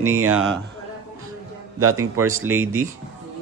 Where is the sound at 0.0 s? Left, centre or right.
Right.